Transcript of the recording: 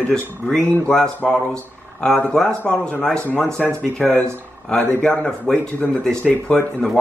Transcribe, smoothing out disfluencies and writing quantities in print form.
They're just green glass bottles. The glass bottles are nice in one sense because they've got enough weight to them that they stay put in the